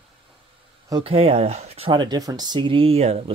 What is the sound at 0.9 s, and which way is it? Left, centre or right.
Speech, right.